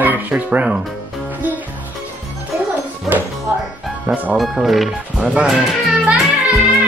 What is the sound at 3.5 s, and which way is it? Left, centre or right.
Music, right.